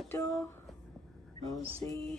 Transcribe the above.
Rosy.